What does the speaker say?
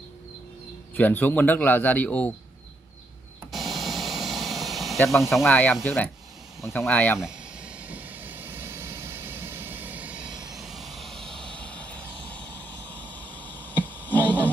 Chuyển xuống một nấc là radio. Test băng sóng AM trước này, băng sóng AM này.